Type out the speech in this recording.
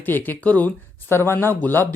एक एक करून सर्वांना गुलाब.